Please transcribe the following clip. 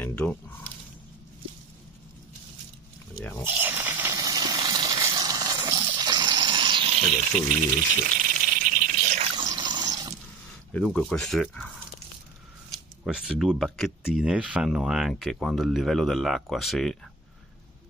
Vediamo. E adesso lui esce. E dunque queste due bacchettine fanno anche quando il livello dell'acqua, se